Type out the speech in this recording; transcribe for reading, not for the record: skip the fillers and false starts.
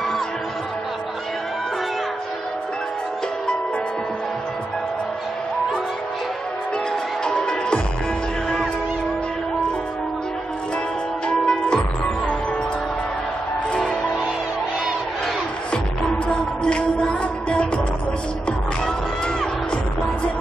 두 번 더 보고 싶어. 두 번째.